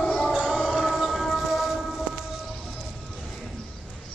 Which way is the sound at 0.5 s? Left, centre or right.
Centre.